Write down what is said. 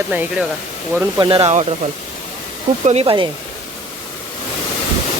नाही. इकडे बघा, वरून पडणारा हा वॉटरफॉल. खूप कमी पाणी आहे.